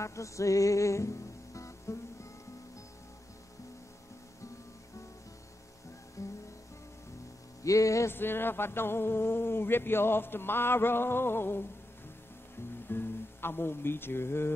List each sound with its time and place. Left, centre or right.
0.0 s music: left
6.2 s music: left
7.6 s a sound: left
8.1 s a man's voice: left
12.8 s speech: left